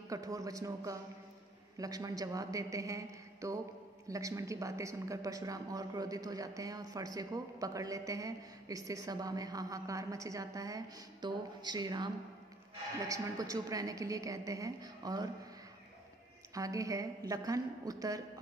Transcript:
कठोर वचनों का लक्ष्मण जवाब देते हैं। तो लक्ष्मण की बातें सुनकर परशुराम और क्रोधित हो जाते हैं और फरसे को पकड़ लेते हैं। इससे सभा में हाहाकार मच जाता है। तो श्री राम लक्ष्मण को चुप रहने के लिए कहते हैं। और आगे है, लखन उतर।